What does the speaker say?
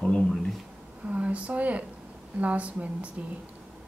How long already? I saw it last Wednesday.